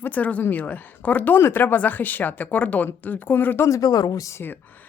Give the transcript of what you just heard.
Ви це розуміли. Кордони треба захищати. Кордон з Білорусією.